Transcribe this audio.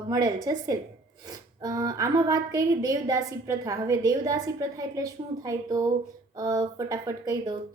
મળેલ છે શિલ્પ. આમાં વાત કરી દેવદાસી પ્રથા. હવે દેવદાસી પ્રથા એટલે શું થાય તો ફટાફટ કહી દઉં.